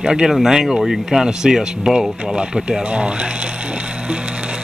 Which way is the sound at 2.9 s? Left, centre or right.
Right.